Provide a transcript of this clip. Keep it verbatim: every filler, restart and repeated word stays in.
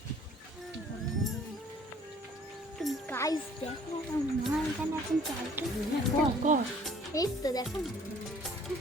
তো গাইস দেখো, আমার মা এখানে এখন চাল। এই তো দেখো।